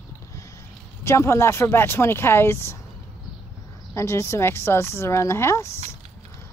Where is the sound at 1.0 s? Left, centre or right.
Left.